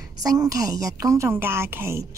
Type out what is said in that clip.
星期日公眾假期。